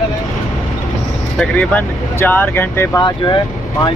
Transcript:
तकरीबन 4 घंटे बाद जो है।